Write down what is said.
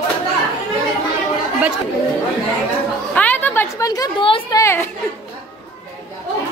बचपन आया तो बचपन का दोस्त है।